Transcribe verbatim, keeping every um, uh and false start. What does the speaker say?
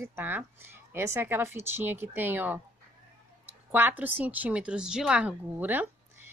Tá? Essa é aquela fitinha que tem, ó, quatro centímetros de largura.